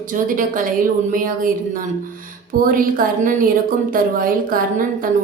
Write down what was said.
ஜோதிடக் கலையில் உண்மையாக இருந்தான். போரில் கர்ணன் இறக்கும் தருவாயில் கர்ணன் தன்.